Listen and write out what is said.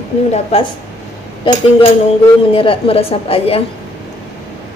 Ini udah pas, udah tinggal nunggu meresap aja.